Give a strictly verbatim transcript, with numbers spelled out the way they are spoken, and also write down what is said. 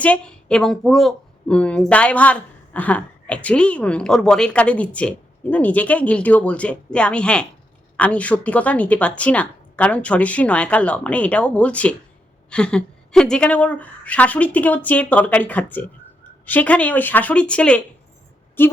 এবং পুরো দায়ভার অ্যাকচুয়ালি ওর বরের কাঁধে দিচ্ছে, কিন্তু নিজেকে গিলটিও বলছে যে আমি হ্যাঁ আমি সত্যি কথা নিতে পারছি না, কারণ ছড়েশি নয়াকাল ল, মানে এটাও বলছে। যেখানে ওর শাশুড়ির থেকে ও চেয়ে তরকারি খাচ্ছে, সেখানে ওই শাশুড়ির ছেলে। কি।